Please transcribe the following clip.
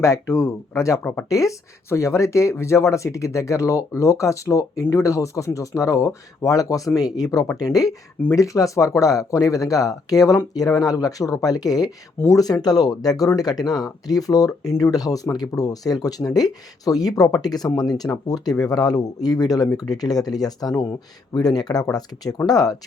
Back to Raza Properties. So ఎవరైతే విజయవాడ సిటీకి దగ్గరలో లో కాస్ట్లో ఇండివిజువల్ హౌస్ కోసం చూస్తున్నారో వాళ్ళ కోసమే ఈ ప్రాపర్టీ అండి. మిడిల్ క్లాస్ వారు కూడా కొనే విధంగా కేవలం 24 లక్షల రూపాయలకే 3 సెంట్లలో దగ్గరుండి కట్టిన 3 floor individual house మనకి ఇప్పుడు సేల్కి వచ్చిందండి. సో ఈ ప్రాపర్టీకి సంబంధించిన పూర్తి వివరాలు ఈ వీడియోలో మీకు డీటెయిల్గా తెలియజేస్తాను. వీడియోని ఎక్కడా కూడా స్కిప్ చేయకుండా.